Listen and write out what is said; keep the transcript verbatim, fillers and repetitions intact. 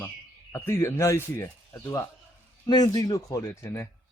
အသီးတွေအများကြီးရှိတယ်။အဲသူကနှင်းသီးလို့ခေါ်တယ်ထင်တယ်။